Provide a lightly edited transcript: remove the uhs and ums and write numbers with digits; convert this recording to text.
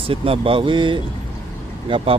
Masjid Nabawi nggak apa.